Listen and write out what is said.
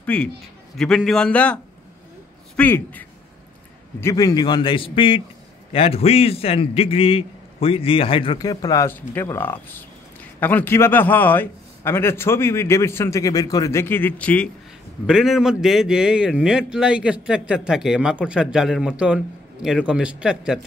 Speed, depending on the speed, depending on the speed at which and degree the hydrocephalus develops. এখন কিভাবে হয়, আমি একটা ছবি ডেভিডসন থেকে বের করে দেখিয়ে দিচ্ছি। ব্রেনের মধ্যে যে net like structure থাকে, মাকড়সার জালের মতন এরকম স্ট্রাকচার।